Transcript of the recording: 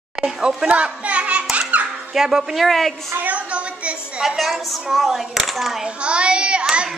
Open up. Gab, open your eggs. I don't know what this is. I found a small egg inside. Hi, I'm